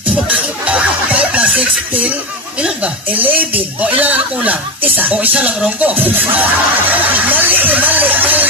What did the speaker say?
5 plus 16, Ilan ba? 11. O ilan ang kulang? Isa. O isa lang wrong ko. Mali, mali, mali.